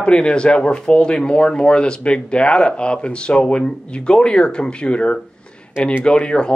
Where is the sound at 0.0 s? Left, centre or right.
Centre.